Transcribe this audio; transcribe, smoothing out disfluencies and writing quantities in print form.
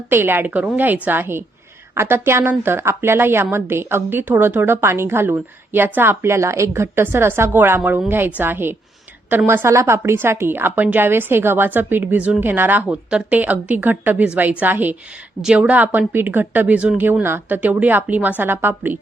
तेल ॲड करून घ्यायचं आहे. आता त्यानंतर आपल्याला यामध्ये अगदी थोडं थोडं पाणी घालून याचा आपल्याला एक घट्टसर असा गोळा मळून घ्यायचा आहे. तर मसाला पापडीसाठी आपण ज्यावेळेस हे गव्हाचं पीठ भिजून घेणार आहोत तर ते अगदी घट्ट भिजवायचं आहे. जेवढं आपण पीठ घट्ट भिजून घेऊ ना तर तेवढी आपली मसाला पापडी.